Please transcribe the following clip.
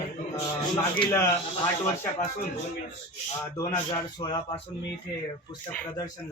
मागील 8 वर्षापासून, 2016पासून मी इथे पुस्तक प्रदर्शन.